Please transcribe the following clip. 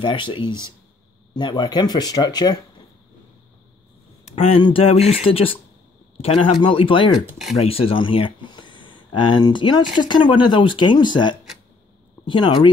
University's network infrastructure. And we used to just kind of have multiplayer races on here. And, you know, it's just kind of one of those games that, you know, I really